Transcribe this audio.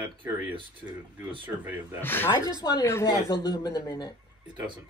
That curious to do a survey of that nature. I just want to know if it has aluminum in it. It doesn't.